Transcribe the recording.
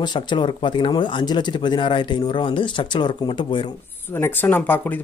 Structure work பார்த்தீங்கன்னா 5,16,500 வந்து structure work மட்டும் போயிடும். நெக்ஸ்ட் நம்ம பார்க்கக்கூடியது.